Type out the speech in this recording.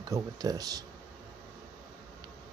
Go with this.